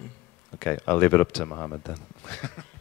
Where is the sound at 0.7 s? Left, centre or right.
Left.